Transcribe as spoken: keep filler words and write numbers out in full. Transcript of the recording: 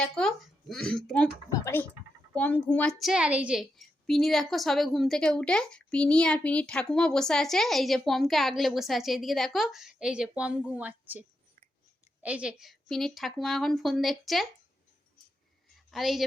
দেখো পম, বাবারে, পম ঘুমাচ্ছে। আর এই যে পিনি দেখো সবে ঘুম থেকে উঠে, পিনি আর পিনির ঠাকুমা বসে আছে। এই যে পমকে আগলে বসে আছে। এদিকে দেখো এই যে পম ঘুমাচ্ছে। এই যে পিনির ঠাকুমা এখন ফোন দেখছে। আর এই যে।